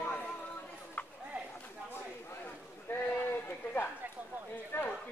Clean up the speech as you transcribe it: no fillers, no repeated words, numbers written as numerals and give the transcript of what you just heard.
这个。